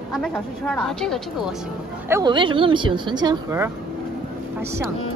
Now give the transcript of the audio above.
啊，买小推车了。啊，这个我喜欢。哎，我为什么那么喜欢存钱盒？发像。